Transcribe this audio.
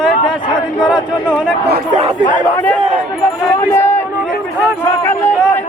দেশ স্বাধীন করার জন্য অনেক কষ্ট। সকালে।